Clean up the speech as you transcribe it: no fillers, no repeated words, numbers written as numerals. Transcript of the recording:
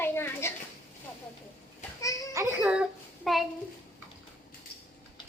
ไปนาน อันนี้คือเป็น